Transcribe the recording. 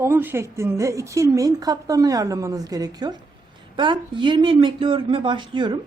10 şeklinde iki ilmeğin katlarını ayarlamanız gerekiyor. Ben 20 ilmekli örgüme başlıyorum.